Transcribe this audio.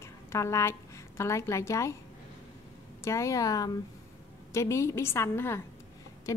Starlight, Starlight là trái bí xanh đó ha. Trái.